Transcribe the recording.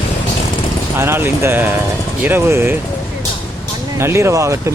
அதனால் இந்த இரவு நள்ளிரவாகட்டும்.